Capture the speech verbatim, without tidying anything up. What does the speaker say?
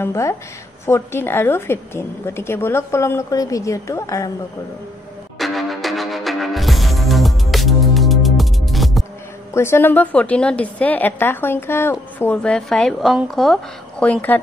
Number fourteen আৰু fifteen. গতিকে ব'লক পলম নকৰি ভিডিঅ'টো আৰম্ভ কৰোঁ। কুৱেশ্যন নম্বৰ ফ'ৰটিনত দিছে এটা সংখ্যা ফ'ৰ বাই ফাইভ অংশ সংখ্যা।